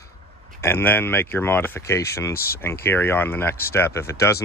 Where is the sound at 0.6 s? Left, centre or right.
Centre.